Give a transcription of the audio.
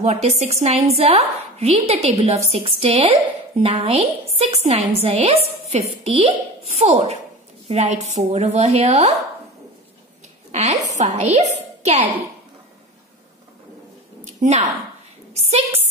What is 6 nines are? Read the table of 6 till 9. 6 nines is 54. Write 4 over here and 5 carry. Now 6